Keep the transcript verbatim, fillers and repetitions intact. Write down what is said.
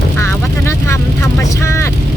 อ่าวัฒนธรรมธรรมชาติ